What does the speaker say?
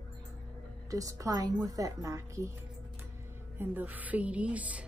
Just playing with that Nike and the feeties.